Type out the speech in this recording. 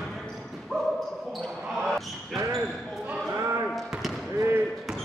10, 9, 8.